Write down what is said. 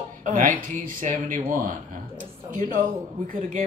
1971, huh? You know, we could have gave.